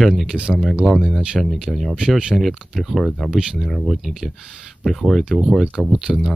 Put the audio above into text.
Начальники, самые главные начальники, они вообще очень редко приходят, обычные работники приходят и уходят как будто на